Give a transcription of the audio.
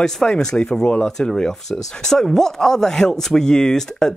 Most famously for Royal Artillery officers. So what other hilts were used at